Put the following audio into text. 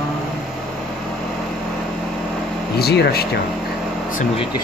Jiří Rašťák se může těšit.